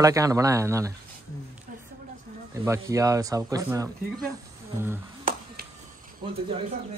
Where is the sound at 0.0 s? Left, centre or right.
Centre.